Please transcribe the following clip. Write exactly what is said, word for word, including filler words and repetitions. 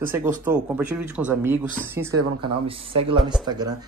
Se você gostou, compartilhe o vídeo com os amigos, se inscreva no canal, me segue lá no Instagram.